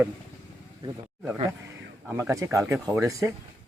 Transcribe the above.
ব্যাপারটা আমার কাছে কালকে খবর এসেছে।